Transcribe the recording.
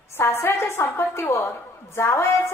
सासऱ्याच्या संपत्तीवर जावयाचा.